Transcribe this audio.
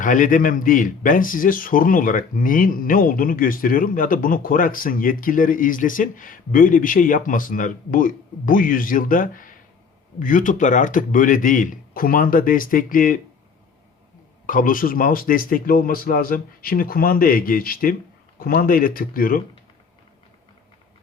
Halledemem değil. Ben size sorun olarak neyin ne olduğunu gösteriyorum ya da bunu Korax'ın yetkilileri izlesin. Böyle bir şey yapmasınlar. Bu yüzyılda YouTube'lar artık böyle değil. Kumanda destekli, kablosuz mouse destekli olması lazım. Şimdi kumandaya geçtim. Kumanda ile tıklıyorum.